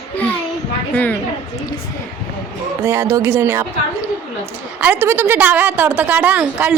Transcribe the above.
आता या दोघी जणी अरे, तुम्ही तुमच्या डाव्या हातावर तर काढा. काढ.